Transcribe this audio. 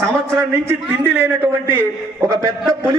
సంవత్సరం నుంచి తిండి లేనటువంటి ఒక పెద్ద పులి.